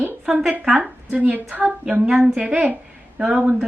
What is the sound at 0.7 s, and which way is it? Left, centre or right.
A woman's voice, right.